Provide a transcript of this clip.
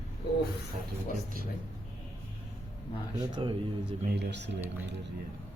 উফ, সার্টিফিকেট। এটা তো এই যে মেইল আসছিল, এই মেইলের ইয়ে।